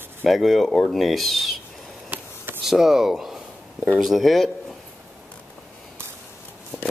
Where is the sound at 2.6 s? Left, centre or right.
Centre.